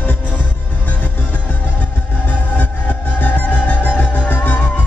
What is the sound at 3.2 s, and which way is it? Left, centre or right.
Music, left.